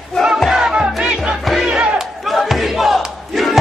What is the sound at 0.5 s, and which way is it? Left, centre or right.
Music, centre.